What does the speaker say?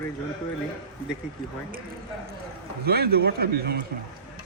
Join করে নিই, দেখি কি হয়। Join the water bill, সমস্যা।